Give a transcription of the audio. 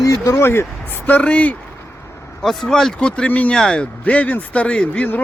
Дороги старий асфальт, котрий міняють. Де він старий? Він